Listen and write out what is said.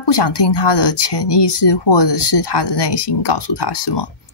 不想听他的潜意识或者是他的内心告诉他什么。